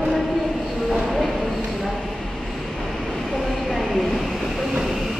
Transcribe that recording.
町駅周辺で実施します。この機会に、ぜひ。